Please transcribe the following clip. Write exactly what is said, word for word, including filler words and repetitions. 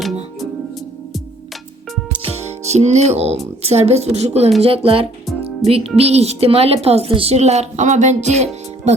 Şimdi o serbest vuruşu kullanacaklar. Büyük bir ihtimalle paslaşırlar ama bence.